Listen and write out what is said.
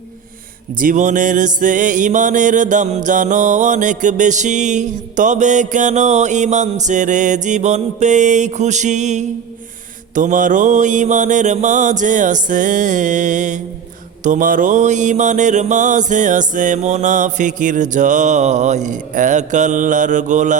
জীবনের সে ইমানের দাম জানো অনেক বেশি, তবে কেন ইমান ছেড়ে জীবন পেয়েই খুশি? তোমারও ইমানের মাঝে আছে, তোমারও ইমানের মাঝে আছে মোনাফিকির জয়, এক আল্লাহর গোলা।